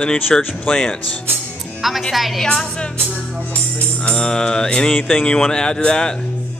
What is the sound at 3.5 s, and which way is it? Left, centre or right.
Music, left.